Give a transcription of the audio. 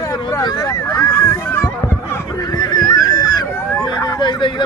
இதை.